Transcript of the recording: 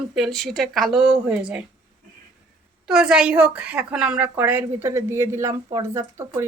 তেল সিটে কালো হয়ে যায়। তো যাই হোক, এখন আমরা কড়াইয়ের ভিতরে দিয়ে দিলাম পর্যাপ্ত পরিমাণ।